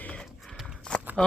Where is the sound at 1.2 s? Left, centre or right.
Centre.